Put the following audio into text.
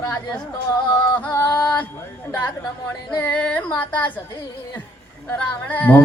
રાજસ્થાન ડાક ડમોણીને માતા સતી રાવણ.